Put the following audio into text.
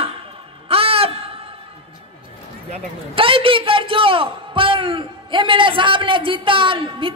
आप कई भी करजो पर एमएलए साहब ने जीतान।